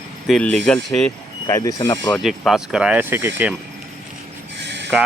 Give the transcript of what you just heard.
તે લીગલ છે, કાયદેસરના project pass કરાયા છે કે કેમ?